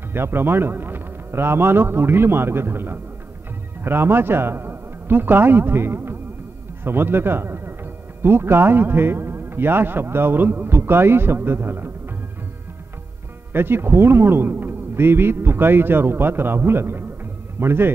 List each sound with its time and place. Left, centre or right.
0.1 s a man's voice: right
13.5 s a man's voice: right